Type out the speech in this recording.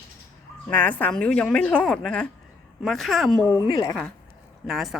หนา3 นิ้วยังไม่รอดนะคะ มะค่าโมงนี่แหละค่ะ หนา